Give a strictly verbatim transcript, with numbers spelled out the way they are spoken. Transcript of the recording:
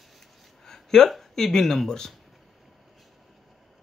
Here even numbers.